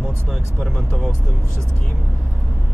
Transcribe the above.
Mocno eksperymentował z tym wszystkim.